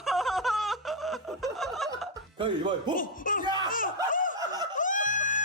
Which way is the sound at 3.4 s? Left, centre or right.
Centre.